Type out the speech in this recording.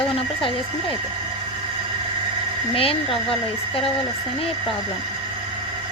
ఉన్నప్పుడు సరి చేసుకుంటే అయిపోతుంది. మెయిన్ రవ్వలు, ఇసుక రవ్వలు వస్తేనే ప్రాబ్లం.